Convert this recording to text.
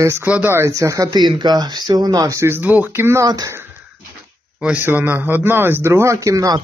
Складається хатинка всього-навсього з двох кімнат. Ось вона одна, ось друга кімната.